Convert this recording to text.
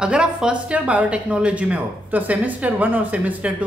अगर आप first year biotechnology में हो तो सेमेस्टर 1 और सेमेस्टर 2